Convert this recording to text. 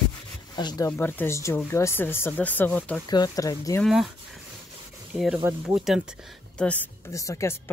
Aš dabar tas džiaugiuosi visada savo tokiu atradimu. Ir vat būtent tas visokias.